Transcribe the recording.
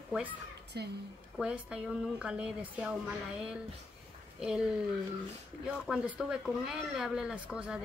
Cuesta. Sí. Cuesta, yo nunca le he deseado mal a él. Yo cuando estuve con él le hablé las cosas.